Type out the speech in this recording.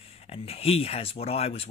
And he has what I was